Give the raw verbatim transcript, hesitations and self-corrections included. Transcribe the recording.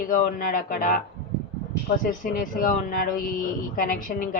గా ఉన్నాడు అక్కడ, పొసెసివ్నెస్గా ఉన్నాడు. ఈ ఈ కనెక్షన్.